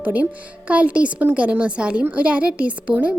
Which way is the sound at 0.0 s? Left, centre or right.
Centre.